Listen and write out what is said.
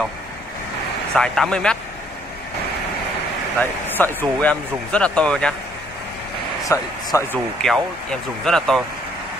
Dài 80 m. Đấy, sợi dù em dùng rất là to nha. Sợi dù kéo em dùng rất là to.